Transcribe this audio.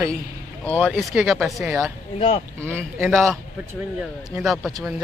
भाई। और इसके क्या पैसे हैं यार? इंदा 55। इंदा 55।